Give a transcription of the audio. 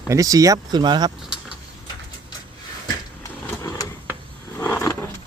แผ่นที่4ครับขึ้นมาแล้วครับ